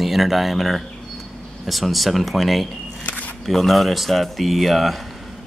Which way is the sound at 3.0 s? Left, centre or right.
Left.